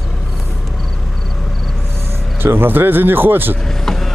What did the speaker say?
Че, на третий не хочет?